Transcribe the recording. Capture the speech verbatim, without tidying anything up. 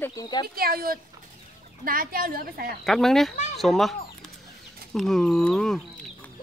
ได้กินกับ พี่แก้วอยู่ ดาแก้วเหลือไปใส่อ่ะ กัดมั้งเนี่ยสมปะ อือหือ